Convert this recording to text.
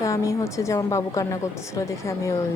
তো আমি হচ্ছে যে আমার বাবু কান্না করতেছিল দেখে আমি ওই।